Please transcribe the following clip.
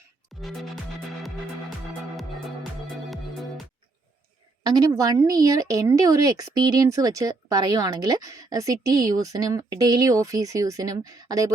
അങ്ങനെ 1 ഇയർ എന്റെ ഒരു എക്സ്പീരിയൻസ് വെച്ച് പറയുവാണെങ്കിൽ സിറ്റി യൂസിനും ഡെയിലി ഓഫീസ് യൂസിനും അതേപോലെ.